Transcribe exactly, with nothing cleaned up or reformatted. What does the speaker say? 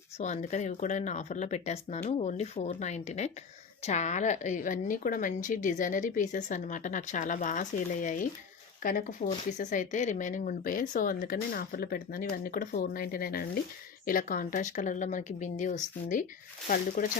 So అందుకని ఇవి కూడా నేను ఆఫర్లో పెట్టేస్తున్నాను, only four ninety nine. చాలా ఇవన్నీ కూడా మంచి డిజైనరీ పీసెస్ అనమాట. నాకు చాలా బాగా సేల్ అయ్యాయి. కానీ ఒక ఫోర్ పీసెస్ అయితే రిమైనింగ్ ఉండిపోయాయి. సో అందుకని నేను ఆఫర్లో పెడుతున్నాను. ఇవన్నీ కూడా four ninety nine అండి. ఇలా కాంట్రాస్ట్ కలర్లో మనకి బింది వస్తుంది. పళ్ళు కూడా.